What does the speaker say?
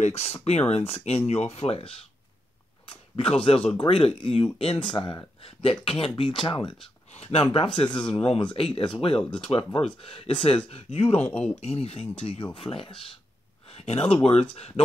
Experience in your flesh. Because there's a greater you inside that can't be challenged. Now, the Bible says this in Romans 8 as well, the 12th verse. It says, you don't owe anything to your flesh. In other words, no